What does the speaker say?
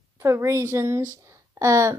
For reasons.